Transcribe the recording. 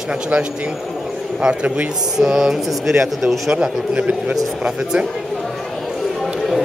Și în același timp ar trebui să nu se zgârie atât de ușor dacă îl pune pe diverse suprafețe.